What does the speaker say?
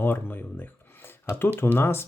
Нормою в них. А тут у нас.